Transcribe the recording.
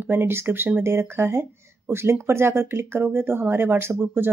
मैंने डिस्क्रिप्शन में दे रखा है, उस लिंक पर जाकर क्लिक करोगे तो हमारे व्हाट्सएप ग्रुप को।